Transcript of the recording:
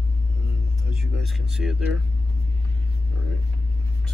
And as you guys can see it there. All right.